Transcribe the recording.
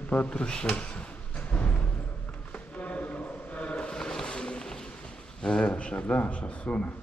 4, 6. E, așa da, așa sună.